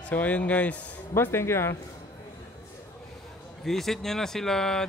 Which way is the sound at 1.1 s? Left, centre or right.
Left.